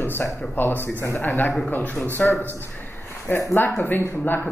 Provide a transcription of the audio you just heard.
Sector policies and agricultural services. Lack of income, lack of